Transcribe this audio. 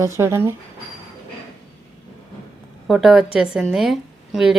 చూడండి, ఫోటో వచ్చేసింది. వీడియో.